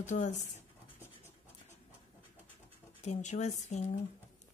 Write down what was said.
12 temos o azevinho.